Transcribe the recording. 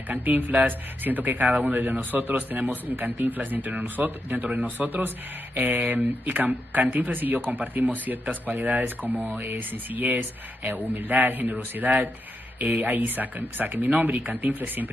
Cantinflas. Siento que cada uno de nosotros tenemos un Cantinflas dentro de nosotros. Y Cantinflas y yo compartimos ciertas cualidades como sencillez, humildad, generosidad. Ahí saqué mi nombre y Cantinflas siempre.